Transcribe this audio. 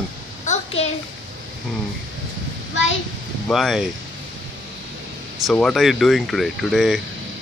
Okay. Bye. Bye. So what are you doing today? Today?